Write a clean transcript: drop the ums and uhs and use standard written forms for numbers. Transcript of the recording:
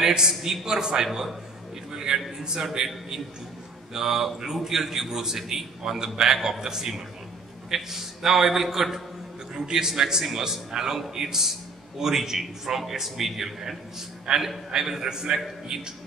Its deeper fiber, it will get inserted into the gluteal tuberosity on the back of the femur bone. Okay. Now I will cut the gluteus maximus along its origin from its medial end, and I will reflect it.